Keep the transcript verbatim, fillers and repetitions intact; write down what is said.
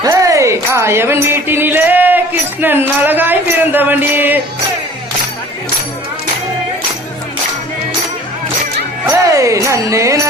ஏய், ஆயவன் வீட்டினிலே கிருஷ்ணன் அழகாய் பிறந்தவண்டி. ஏய், நன்னே.